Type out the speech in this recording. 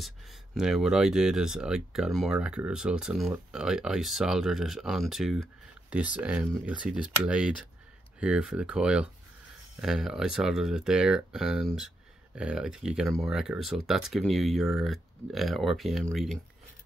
Now what I did is I got a more accurate result, and what I soldered it onto this, you'll see this blade here for the coil. I soldered it there, and I think you get a more accurate result. That's giving you your RPM reading.